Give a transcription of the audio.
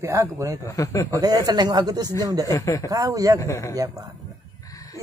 Aku pun itu. Makanya seneng aku tuh senyum dia. Kau ya, ya Pak.